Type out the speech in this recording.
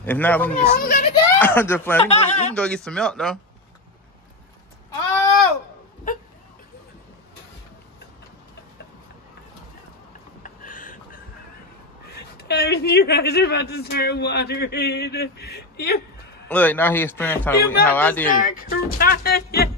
If not, we can just, I'm just playing. We can go get some milk though. Oh! Your eyes are about to start watering. Look, now he experienced how I did it.